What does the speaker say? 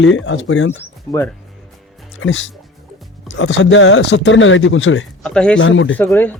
आजपर्यंत. आणि आता सध्या 70 नग आहेत एकूण सगळे. आता हे लहान मोठे. सगळे.